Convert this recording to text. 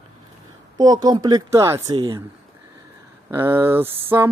По комплектації. Сам.